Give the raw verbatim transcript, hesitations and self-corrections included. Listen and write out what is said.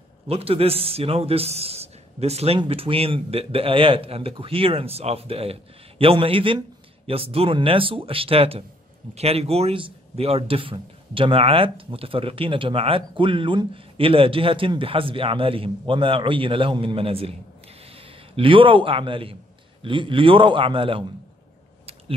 Look to this, you know, this this link between the, the ayat and the coherence of the ayat. يومئذ يصدر الناس أشتاتا. In categories they are different. جماعات متفرقين جماعات كل إلى جهة بحسب أعمالهم وما عين لهم من منازلهم. ليروا أعمالهم ليروا أعمالهم.